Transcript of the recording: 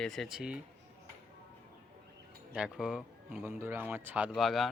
এসেছি। দেখো বন্ধুরা, আমার ছাদ বাগান।